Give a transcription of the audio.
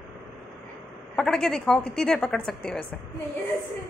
पकड़ के दिखाओ, कितनी देर पकड़ सकते हो ऐसे? नहीं, ऐसे।